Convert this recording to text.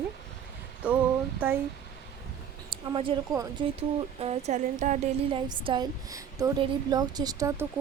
তো তাই আমার যেরকম যেহেতু চ্যানেলটা ডেলি লাইফস্টাইল, তো ডেলি ব্লগ চেষ্টা তো।